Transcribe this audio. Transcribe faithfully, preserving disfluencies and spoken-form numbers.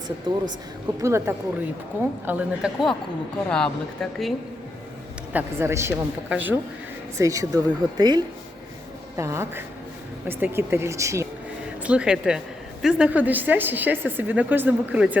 Торус. Купила таку рибку, але не таку акулу, кораблик такий. Так, зараз ще вам покажу цей чудовий готель. Так, ось такі тарільчі. Слухайте, ти знаходишся щастя собі на кожному кроці.